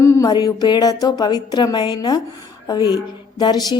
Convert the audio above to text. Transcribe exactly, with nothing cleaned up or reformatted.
మరియు పేడతో పవిత్రమైనవి. దర్శి.